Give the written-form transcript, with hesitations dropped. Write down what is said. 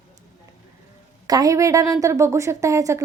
काही वेळानंतर बघू शकता ह्या चकल्या.